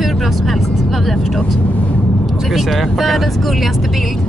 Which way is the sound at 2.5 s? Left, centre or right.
Centre.